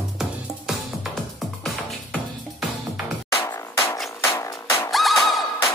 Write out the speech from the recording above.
(no speech)